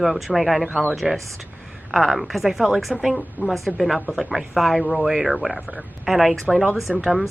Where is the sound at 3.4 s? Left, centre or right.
Right.